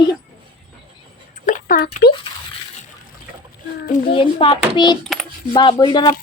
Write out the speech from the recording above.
May papi? Hindi yan papit. Bubble wrap.